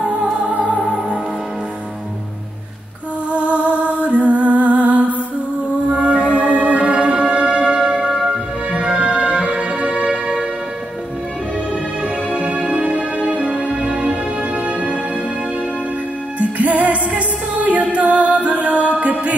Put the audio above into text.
Corazón. ¿Te crees que es tuyo todo lo que